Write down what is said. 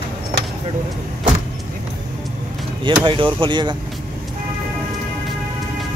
ये भाई डोर खोलिएगा।